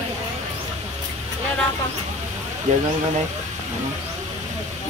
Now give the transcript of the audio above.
Ini ada apa? Jalan kan.